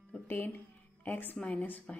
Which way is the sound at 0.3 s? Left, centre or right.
Left.